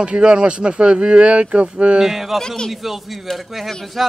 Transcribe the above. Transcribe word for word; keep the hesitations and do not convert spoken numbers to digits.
Gegaan, was er nog veel vuurwerk? Of, uh... Nee, er was helemaal niet veel vuurwerk. Wij hebben zelf.